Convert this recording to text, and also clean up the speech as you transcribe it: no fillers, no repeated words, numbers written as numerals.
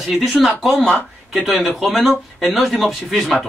Συζητήσουν ακόμα και το ενδεχόμενο ενός δημοψηφίσματος.